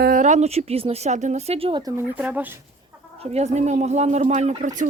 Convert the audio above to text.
Рано чи пізно сяде насиджувати, мені треба ж, щоб я з ними могла нормально працювати.